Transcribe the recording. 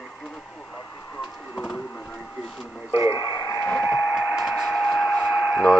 No.